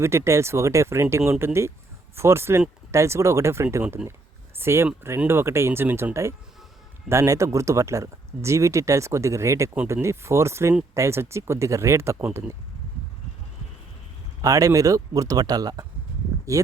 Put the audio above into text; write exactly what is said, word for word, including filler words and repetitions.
GVT tiles ఒకటే printing ఉంటుంది, porcelain tiles కూడా ఒకటే ప్రింటింగ్ ఉంటుంది. సేమ్ రెండు ఒకటే ఇంచుమించు ఉంటాయి. దాన్ని అయితే గుర్తుపట్టలేరు. జీవీటీ టైల్స్ కొద్దిగా రేట్ ఎక్కువ ఉంటుంది, పోర్సిలిన్ టైల్స్ వచ్చి కొద్దిగా రేట్ తక్కువ ఉంటుంది. ఆడే మీరు గుర్తుపట్టాల. ఏ.